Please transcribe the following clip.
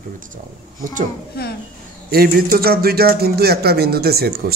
বৃত্তচাপ, বুঝছো? এই বৃত্তচাপ দুইটা কিন্তু একটা বিন্দুতে ছেদ করছে।